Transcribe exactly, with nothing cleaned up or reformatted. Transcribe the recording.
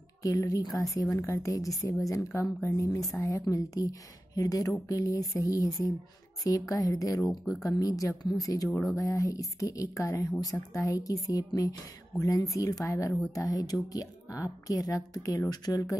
Calorie का seven करते हैं, जिससे वजन कम करने में सहायक मिलती है। हृदय रोग के लिए सही है सेब। सेब का हृदय रोग की कमी जख्मों से जोड़ा गया है। इसके एक कारण हो सकता है कि सेब में घुलनशील फाइबर होता है, जो कि आपके रक्त कोलेस्ट्रॉल का।